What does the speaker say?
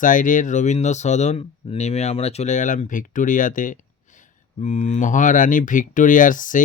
সাইডের রবীন্দ্র সদন নেমে আমরা চলে গেলাম ভিক্টোরিয়াতে। মহারানী ভিক্টোরিয়ার সেই।